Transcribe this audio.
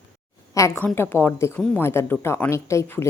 1 ঘন্টা পর দেখুন ময়দার ডোটা অনেকটাই ফুলে।